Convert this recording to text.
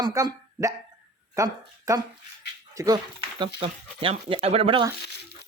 Come come, come come Chikku, come come. ഞാൻ ഇവിടെ ഇവിടെ വാ.